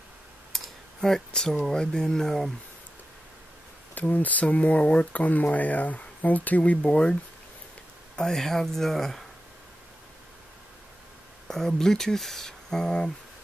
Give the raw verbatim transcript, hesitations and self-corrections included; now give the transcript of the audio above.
Alright, so I've been um, doing some more work on my uh, MultiWii board. I have the uh, Bluetooth uh,